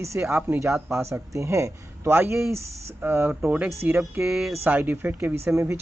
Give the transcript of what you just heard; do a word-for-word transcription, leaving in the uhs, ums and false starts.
से आप निजात पा सकते हैं। तो आइए इस टोडेक्स सिरप के साइड इफ़ेक्ट के विषय में भी।